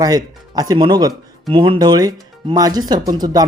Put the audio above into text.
आहेत, असे मनोगत मोहन ढवळे, माजी सरपंच.